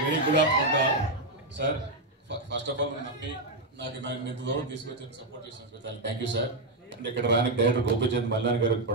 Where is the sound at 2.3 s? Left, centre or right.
Right.